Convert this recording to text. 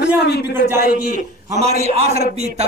दुनिया भी बिगड़ जाएगी, हमारी आखिरत भी।